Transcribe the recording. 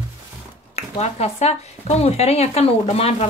Waa kaasa, kan wuu xiran yahay, kana wuu dhammaan rabaa.